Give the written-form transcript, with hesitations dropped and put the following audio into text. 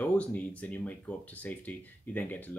Those needs, then you might go up to safety. You then get to